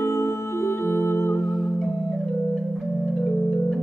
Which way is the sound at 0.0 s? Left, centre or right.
Left.